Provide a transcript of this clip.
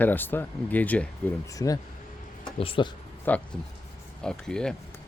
Terasta gece görüntüsüne. Dostlar, taktım aküye.